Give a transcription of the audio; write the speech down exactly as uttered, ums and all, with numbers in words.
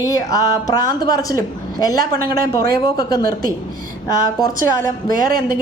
ഈ പ്രാന്ത് പറച്ചിലും എല്ലാ പെണ്ണുങ്ങളുടെയും പുറകെ പോക്കൊക്കെ നിർത്തി കുറച്ചു കാലം വേറെ എന്തെങ്കിലും.